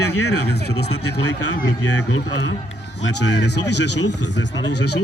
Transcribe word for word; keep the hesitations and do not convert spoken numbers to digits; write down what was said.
Gier, a więc przedostatnia kolejka w grupie Gold A. Mecze Resovii Rzeszów ze Stalą Rzeszów.